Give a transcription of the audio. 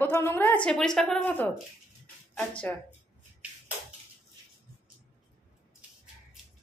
কোথাও নোংরা আছে পরিষ্কার করার মতো? আচ্ছা।